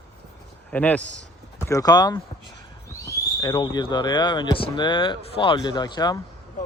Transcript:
Enes. Gökhan. Erol girdi araya. Öncesinde faul dedi hakem.